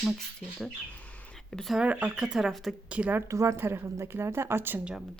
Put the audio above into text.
İstiyordu. Bu sefer arka taraftakiler, duvar tarafındakiler de açın camı.